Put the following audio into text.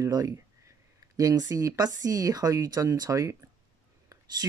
累，仍是不思去進取。樹。